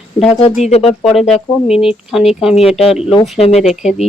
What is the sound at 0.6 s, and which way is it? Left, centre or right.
Speech, left.